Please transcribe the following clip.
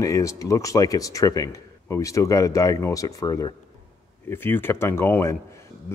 Looks like it's tripping, but we still got to diagnose it further. If you kept on going,